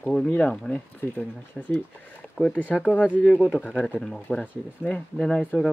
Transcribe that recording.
こうミラーもね、ついておりましたし、こうやって185と書かれてるのも誇らしいですね。で、内装が